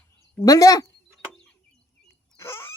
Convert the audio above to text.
મેલ દે.